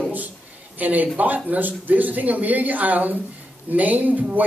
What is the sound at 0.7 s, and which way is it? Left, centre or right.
Speech, right.